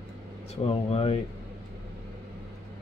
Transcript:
12.8.